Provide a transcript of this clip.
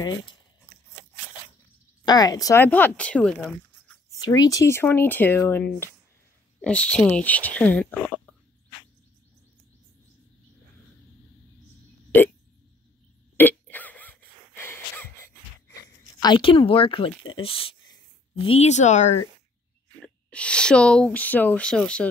Alright, so I bought two of them. 3T22 and STH10. I can work with this. These are so, so, so, so,